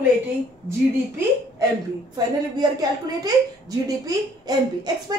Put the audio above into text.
Calculating GDP MP. Finally, we are calculating GDP MP.